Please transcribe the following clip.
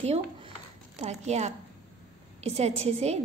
हूँ ताकि आप इसे अच्छे से।